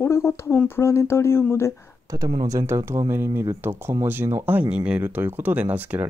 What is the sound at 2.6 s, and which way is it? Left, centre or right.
Speech, right.